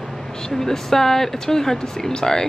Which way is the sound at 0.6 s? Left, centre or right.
Centre.